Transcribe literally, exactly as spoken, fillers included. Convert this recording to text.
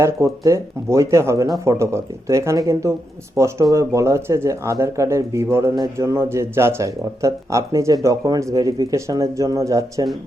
করতে বইতে হবে না ফটোকপি। তো এখানে কিন্তু স্পষ্টভাবে বলা হচ্ছে যে আধার কার্ডের বিবরণের জন্য যে যাচাই, অর্থাৎ আপনি যে ডকুমেন্টস ভেরিফিকেশনের জন্য যাচ্ছেন।